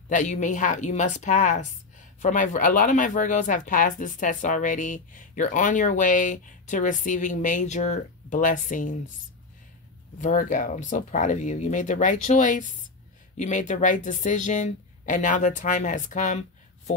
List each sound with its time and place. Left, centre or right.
0.1 s speech: left
10.2 s speech: left